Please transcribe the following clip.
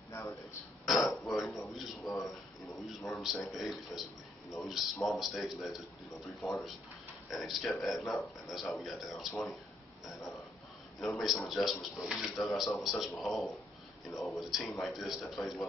Nowadays? Well, we just weren't on the same page defensively. We just small mistakes led to 3-pointers, and they just kept adding up, and that's how we got down 20. And we made some adjustments, but we just dug ourselves in such a hole. With a team like this that plays well.